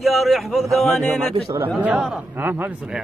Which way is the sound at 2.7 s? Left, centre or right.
Centre.